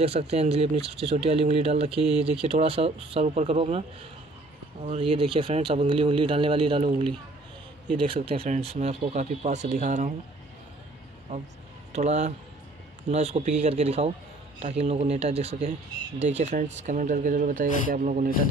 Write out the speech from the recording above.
देख सकते हैं अंजलि अपनी सबसे छोटी वाली उंगली डाल रखी है। ये देखिए थोड़ा सा सर ऊपर करो अपना, और ये देखिए फ्रेंड्स अब उंगली उंगली डालने वाली डालो उंगली। ये देख सकते हैं फ्रेंड्स, मैं आपको काफ़ी पास से दिखा रहा हूँ। अब थोड़ा नॉइस को पिकी करके दिखाओ ताकि इन लोगों को नेटा देख सके। देखिए फ्रेंड्स, कमेंट करके ज़रूर बताइएगा कि आप लोगों को नेटा।